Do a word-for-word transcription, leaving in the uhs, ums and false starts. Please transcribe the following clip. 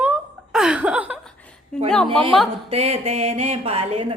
നിന്റെ അമ്മമ്മ. മുത്തേ, തേനെ, പാലേ.